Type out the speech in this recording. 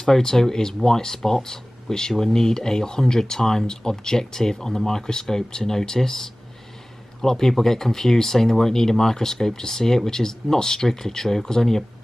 Photo is white spot, which you will need a 100 times objective on the microscope to notice. A lot of people get confused saying they won't need a microscope to see it, which is not strictly true, because only a